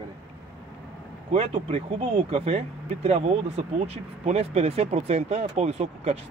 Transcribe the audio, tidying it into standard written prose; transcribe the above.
Което при хубаво кафе би трябвало да се получи поне с 50% по-високо качество.